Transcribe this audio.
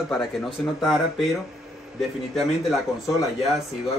Para que no se notara, pero definitivamente la consola ya ha sido